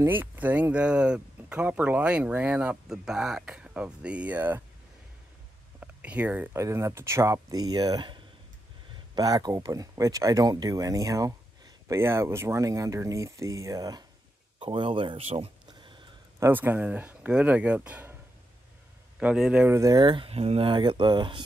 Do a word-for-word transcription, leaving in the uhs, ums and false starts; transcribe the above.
Neat thing, the copper line ran up the back of the, uh, here. I didn't have to chop the uh, back open, which I don't do anyhow. But yeah, it was running underneath the uh, coil there, so that was kind of good. I got got it out of there, and I got the